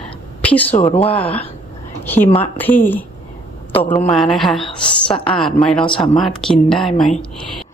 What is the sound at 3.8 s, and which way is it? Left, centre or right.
Speech, centre.